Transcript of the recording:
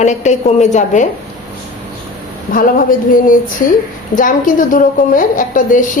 অনেকটাই কমে যাবে। ভালোভাবে ধুয়ে নিয়েছি। জাম কিন্তু দু রকমের, একটা দেশি।